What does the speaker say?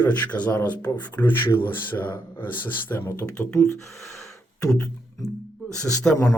Зірочка, зараз включилася система. Тобто тут система.